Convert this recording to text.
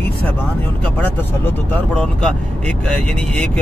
साहबान है उनका बड़ा तसल्लुत होता है और बड़ा उनका एक यानी एक।